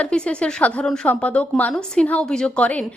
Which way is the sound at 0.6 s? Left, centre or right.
Left.